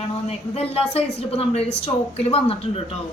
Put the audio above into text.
വന്നേക്കുന്നത്. എല്ലാ സൈസിലും ഇപ്പൊ നമ്മുടെ സ്റ്റോക്കിൽ വന്നിട്ടുണ്ട് കേട്ടോ.